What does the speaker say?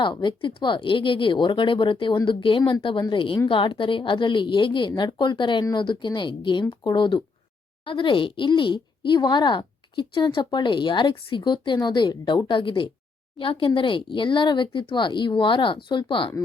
ವ್ಯಕ್ತಿತ್ವ ಹೇಗೆ ಹೇಗೆ ಹೊರಗಡೆ ಬರುತ್ತೆ, ಒಂದು ಗೇಮ್ ಅಂತ ಬಂದರೆ ಹೆಂಗೆ ಆಡ್ತಾರೆ, ಅದರಲ್ಲಿ ಹೇಗೆ ನಡ್ಕೊಳ್ತಾರೆ ಅನ್ನೋದಕ್ಕೇ ಗೇಮ್ ಕೊಡೋದು. ಆದರೆ ಇಲ್ಲಿ ಈ ವಾರ ಕಿಚ್ಚನ ಚಪ್ಪಾಳೆ ಯಾರಿಗೆ ಸಿಗುತ್ತೆ ಅನ್ನೋದೇ ಡೌಟ್ ಆಗಿದೆ. ಯಾಕೆಂದರೆ ಎಲ್ಲರ ವ್ಯಕ್ತಿತ್ವ ಈ ವಾರ ಸ್ವಲ್ಪ.